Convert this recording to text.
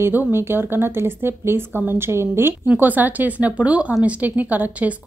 మీకు ఎవరికైనా తెలిస్తే ప్లీజ్ కమెంట్ చేయండి. ఇంకోసారి చేసినప్పుడు ఆ మిస్టేక్ని కరెక్ట్ చేసుకో.